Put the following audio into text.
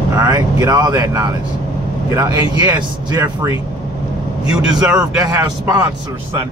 All right, get all that knowledge. Get out. And yes, Jeffrey, you deserve to have sponsors, son.